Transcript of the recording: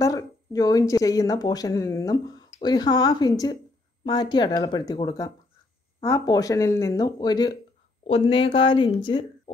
Join ചെയ്യുന്ന പോർഷനിൽ നിന്നും ഒരു ഹാഫ് ഇഞ്ച് മാറ്റി അടയാളപ്പെടുത്തി കൊടുക്കാം. ആ പോർഷനിൽ നിന്നും ഒരു 1.25 ഇഞ്ച്.